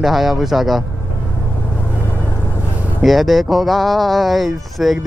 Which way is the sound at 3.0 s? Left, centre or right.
Centre.